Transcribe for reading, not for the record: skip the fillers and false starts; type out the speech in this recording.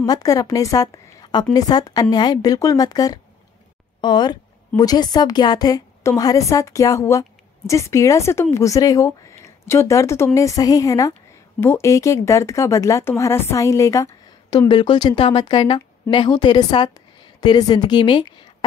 मत कर अपने साथ, अपने साथ अन्याय बिल्कुल मत कर। और मुझे सब ज्ञात है तुम्हारे साथ क्या हुआ, जिस पीड़ा से तुम गुजरे हो, जो दर्द तुमने सहे हैं ना, वो एक एक दर्द का बदला तुम्हारा साईं लेगा। तुम बिल्कुल चिंता मत करना, मैं हूँ तेरे साथ। तेरे ज़िंदगी में।